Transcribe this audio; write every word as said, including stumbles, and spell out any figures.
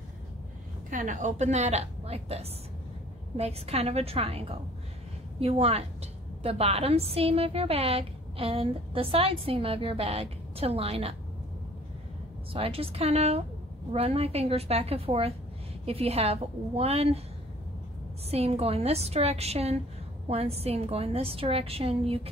Kind of open that up like this. Makes kind of a triangle. You want the bottom seam of your bag and the side seam of your bag to line up. So I just kind of run my fingers back and forth. If you have one seam going this direction, one seam going this direction, you